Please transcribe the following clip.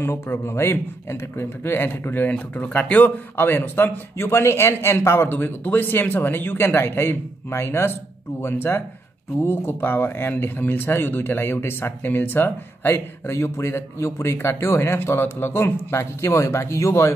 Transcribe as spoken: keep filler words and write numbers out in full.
No problem है। N factorial, n factorial, n factorial, n factorial काट्यो। अब हेर्नुहोस् त, यो पनि an an power दुवै दुवै सेम छ भने you can write है, minus two one जा टूको पावर एन लेख्न मिल्छ। यो दुइटालाई एउटै साट्ने मिल्छ है। र यो पुरै यो पुरै काट्यो, होइन? तल तलको बाँकी के भयो? बाँकी यो भयो।